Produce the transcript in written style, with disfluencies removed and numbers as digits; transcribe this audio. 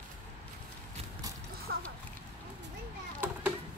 Oh, window.